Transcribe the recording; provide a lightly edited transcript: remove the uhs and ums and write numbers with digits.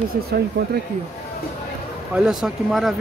Você só encontra aqui, ó. Olha só que maravilha.